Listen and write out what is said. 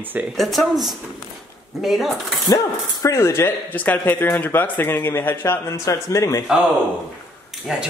That sounds made up. No, it's pretty legit. Just gotta pay $300. They're gonna give me a headshot and then start submitting me. Oh. Yeah,